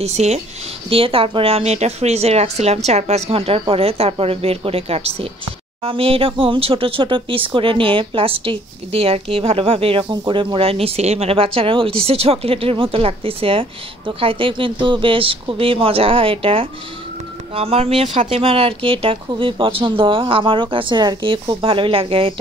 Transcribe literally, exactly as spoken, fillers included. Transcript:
দিছি, দিয়ে তারপরে আমি এটা ফ্রিজে রাখছিলাম চার পাঁচ ঘন্টার পরে, তারপরে বের করে কাটছি। আমি এইরকম ছোট ছোট পিস করে নিয়ে প্লাস্টিক দিয়ে আর কি ভালোভাবে এরকম করে মোড়ায় নিছি, মানে বাচ্চারা বলতেছে চকলেটের মতো লাগতেছে, তো খাইতেও কিন্তু বেশ খুবই মজা হয় এটা। তো আমার মেয়ে ফাতেমার আর কি এটা খুবই পছন্দ, আমারও কাছে আর কি খুব ভালোই লাগে এটা।